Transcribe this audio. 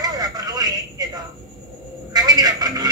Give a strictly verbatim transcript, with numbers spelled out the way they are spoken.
Nggak peduli gitu. Kami tidak peduli.